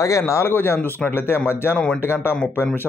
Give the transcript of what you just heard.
అలాగే నాలుగో జాము చూసుకున్నట్లయితే మధ్యాహ్నం 1:30.